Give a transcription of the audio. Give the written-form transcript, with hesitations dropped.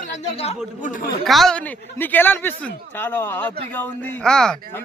కాదు, నీకు ఎలా అనిపిస్తుంది? చాలా హ్యాపీగా ఉంది.